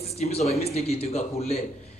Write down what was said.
System izoba imistake yethu kakhulu leyo.